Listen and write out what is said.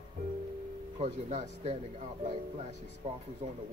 Because you're not standing out like flashy sparkles on the